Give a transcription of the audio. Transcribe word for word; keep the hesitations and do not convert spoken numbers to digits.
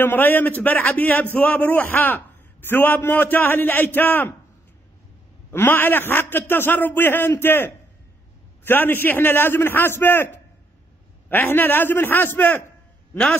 المرية متبرعه بيها بثواب روحها، بثواب موتاها للايتام، ما لك حق التصرف بيها انت. ثاني شيء إحنا لازم نحاسبك، إحنا لازم نحاسبك. ناس.